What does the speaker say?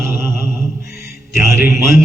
ત્યારે મન.